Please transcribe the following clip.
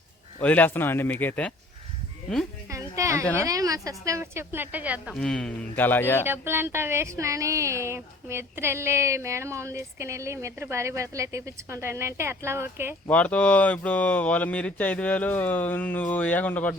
వదిలేస్తున్నానండి మీకైతే. అంతే, ఏదైనా మా సబ్స్క్రైబర్స్ చెప్పినట్టే చేద్దాం. ఇంకా అలాగే. ఈ డబ్బులంతా వేస్ట్ అని మీ ఇద్దరు వెళ్ళి మేనమామని తీసుకుని వెళ్ళి మీ ఇద్దరు భార్య భర్తలే తీపించుకుంటాను అంటే అట్లా ఓకే. వాడితో ఇప్పుడు వాళ్ళు మీరు ఇచ్చే 5,000 నువ్వు ఏకుండా.